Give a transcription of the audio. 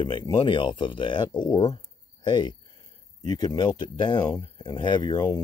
Make money off of that, or hey, you could melt it down and have your own.